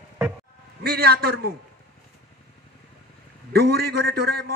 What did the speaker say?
Miniaturmu. Dhuwuri nggone Doraemon.